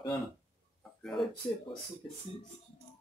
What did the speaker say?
Bacana. Falei pra você, pô, assim que é simples.